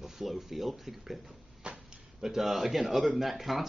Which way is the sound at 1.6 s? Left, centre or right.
Right.